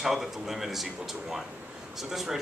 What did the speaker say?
Tell that the limit is equal to 1. So this right